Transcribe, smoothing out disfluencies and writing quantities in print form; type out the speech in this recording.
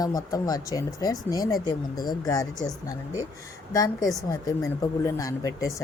మొత్తం వాచ్ చేయండి ఫ్రెండ్స్. నేనైతే ముందుగా గారె చేస్తున్నానండి. దానికోసం అయితే మినపగుళ్ళు నానబెట్టేసాను.